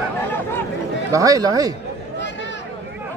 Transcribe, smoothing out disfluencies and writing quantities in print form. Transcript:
Lahai, lahai.